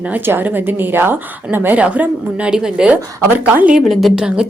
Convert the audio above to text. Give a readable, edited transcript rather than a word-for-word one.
Sir வந்து நேரா நம்ம ரகுராம் முன்னாடி வந்து அவர் காலிலே விழுந்துடுறாங்க.